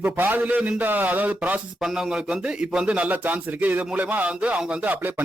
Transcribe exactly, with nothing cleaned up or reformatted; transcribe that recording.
இப்போ பாதியிலே நின்ற, அதாவது ப்ராசஸ் பண்ணவங்களுக்கு வந்து இப்போ வந்து நல்ல சான்ஸ் இருக்கு. இது மூலயமா வந்து அவங்க வந்து அப்ளை.